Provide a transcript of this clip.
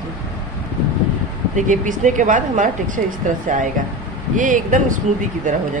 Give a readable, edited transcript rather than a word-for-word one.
देखिए पीसने के बाद हमारा टेक्सचर इस तरह से आएगा, ये एकदम स्मूदी की तरह हो जाएगा।